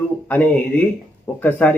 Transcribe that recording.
అనేది ఒక్కసారి.